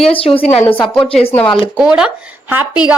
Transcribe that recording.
Videos చూసి నన్ను support చేసిన వాళ్ళు కూడా హ్యాపీగా.